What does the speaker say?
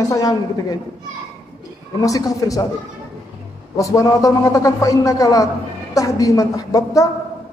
Sayangi ketika itu, yang masih kafir saat itu. Allah Subhanahu wa taala mengatakan fa innaka la tahdi man ahbabta.